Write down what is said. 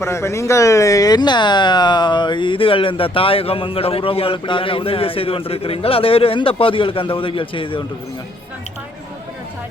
இப்போ நீங்கள் என்ன இதுகள் இந்த தாயகம் எங்களோட உறவுகளுக்காக உதவிகள் செய்து கொண்டிருக்கிறீர்கள்? அதை எந்த பகுதிகளுக்கு அந்த உதவிகள் செய்து கொண்டிருக்கிறீங்க?